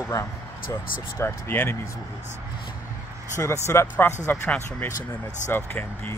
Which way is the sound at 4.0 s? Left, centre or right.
Left.